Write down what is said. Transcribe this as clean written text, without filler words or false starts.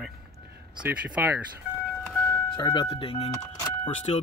See if she fires. Sorry about the dinging. We're still